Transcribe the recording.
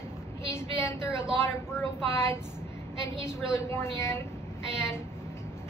He's been through a lot of brutal fights, and he's really worn in, and